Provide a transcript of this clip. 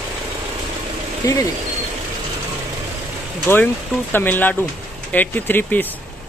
ठीक है जी। Going to Tamil Nadu 83 piece.